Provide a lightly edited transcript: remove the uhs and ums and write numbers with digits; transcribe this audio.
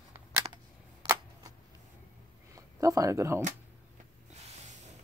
They'll find a good home.